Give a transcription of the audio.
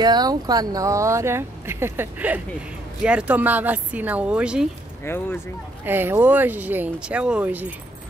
Com a Nora. Vieram tomar a vacina hoje. É hoje, hein? É hoje, gente, é hoje.